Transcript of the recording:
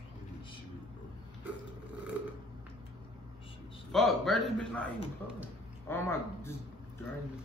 Holy shit, bro. Fuck, bro, this bitch not even pulling. Oh my, just grinding.